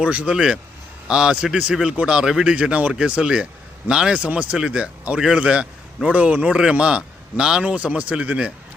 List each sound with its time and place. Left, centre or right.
0.0 s speech: centre